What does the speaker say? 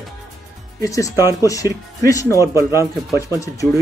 इस स्थान को श्री कृष्ण और बलराम के बचपन से जुड़ी।